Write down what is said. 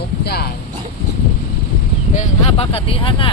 กจ้า ถ้าปกติถ้าหน้า